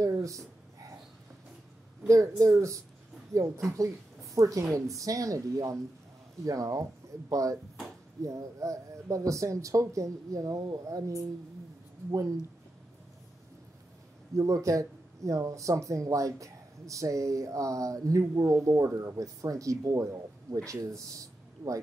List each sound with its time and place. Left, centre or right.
0.0 s speech: right
2.0 s speech: right
12.1 s speech: right
14.3 s speech: right